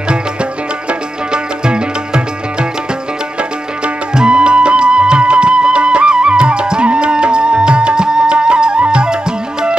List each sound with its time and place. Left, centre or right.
0.1 s music: right